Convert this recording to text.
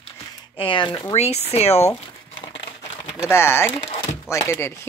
and reseal the bag like I did here.